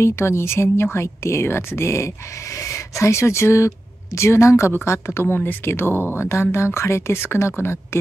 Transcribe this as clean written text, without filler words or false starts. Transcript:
リートに仙女杯っていうやつで、最初十何株かあったと思うんですけど、だんだん枯れて少なくなって。